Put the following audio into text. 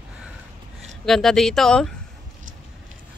Ganda dito, oh.